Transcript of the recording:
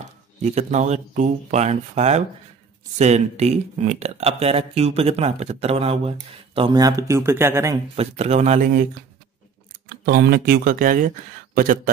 ये कितना हो गया 2.5 सेंटीमीटर। अब कह रहा है क्यू पे कितना है 75 बना हुआ है, तो हम यहाँ पे क्यू पे क्या करेंगे 75 का बना लेंगे एक। तो हमने क्यू का क्या किया 75।